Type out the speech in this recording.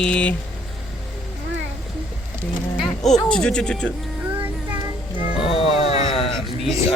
Say hi. Oh, chu chu chu chu chu. Oh, these